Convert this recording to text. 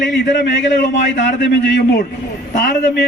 ഇതര മേഖലകളുമായി താരതമ്യം ചെയ്യുമ്പോൾ താരതമ്യേന.